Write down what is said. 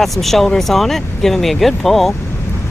Got some shoulders on it, giving me a good pull.